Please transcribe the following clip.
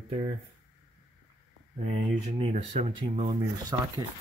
There. And you just need a 17 millimeter socket.